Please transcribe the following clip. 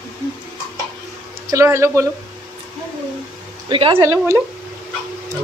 चलो हेलो बोलो। विकास, हेलो बोलो।